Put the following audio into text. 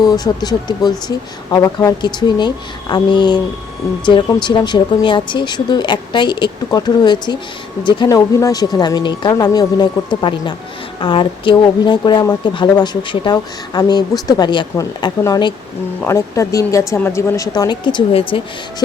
সত্যি সত্যি বলছি, অবাক হওয়ার কিছুই নেই। আমি যেরকম ছিলাম সেরকমই আছি, শুধু একটাই একটু কঠোর হয়েছি, যেখানে অভিনয় সেখানে আমি নেই, কারণ আমি অভিনয় করতে পারি না। আর কেউ অভিনয় করে আমাকে ভালোবাসুক সেটাও আমি বুঝতে পারি এখন। এখন অনেকটা দিন গেছে, আমার জীবনের সাথে অনেক কিছু হয়েছে।